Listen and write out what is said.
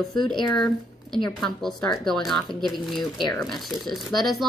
Food error, and your pump will start going off and giving you error messages. But as long